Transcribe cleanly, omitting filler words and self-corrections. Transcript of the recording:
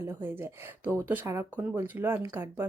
হয়ে যায়। তো ও তো সারাক্ষণ বলছিল আমি কাটবো।